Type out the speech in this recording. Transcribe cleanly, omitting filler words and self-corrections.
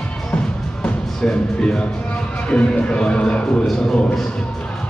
Tsemppiä kenttäpelaajalle uudessa roolissa.